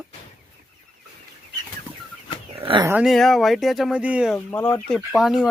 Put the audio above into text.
आणि ह्या व्हाईट याच्यामध्ये मला वाटते पाणी.